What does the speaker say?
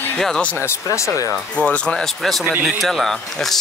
Ja, het was een espresso, ja. Wow, dat is gewoon een espresso met Nutella. Echt.